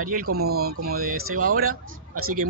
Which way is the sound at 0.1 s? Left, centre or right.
Right.